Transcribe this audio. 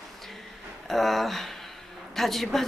Таҷриба.